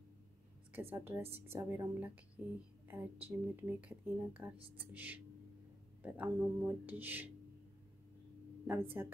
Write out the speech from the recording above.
እስከዛ ድረስ እግዚአብሔር አምላክዬ ረጅም እድሜ ከጤና ጋር ይስጥሽ። በጣም ነው የምወድሽ እና በዚህ።